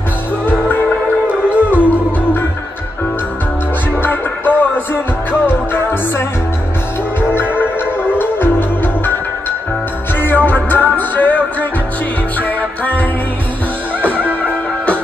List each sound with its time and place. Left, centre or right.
1.2 s music: right
4.0 s music: left
10.2 s music: left
14.0 s music: right